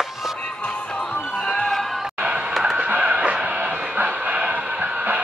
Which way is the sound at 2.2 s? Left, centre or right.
Right.